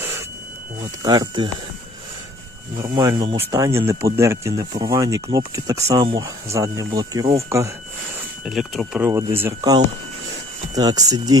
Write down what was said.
От, карти в нормальному стані, не подерті, не порвані, кнопки так само, задня блокировка, електроприводи зеркал. Так, сидіння.